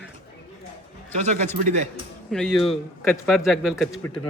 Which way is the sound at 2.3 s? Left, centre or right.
Centre.